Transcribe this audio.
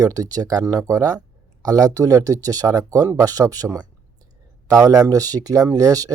অর্থ হচ্ছে কান্না করা, আলাতুল অর্থ হচ্ছে সারাক্ষণ বা সব সময়। তাহলে আমরা শিখলাম লেশ।